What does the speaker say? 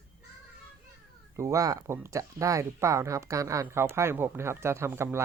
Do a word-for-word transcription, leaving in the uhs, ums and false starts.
ดูว่าผมจะได้หรือเปล่านะครับ การอ่านเขาไพ่ของผมนะครับ จะทำกำไร